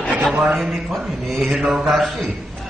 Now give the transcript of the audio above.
Gawa yun ni Hello Garci.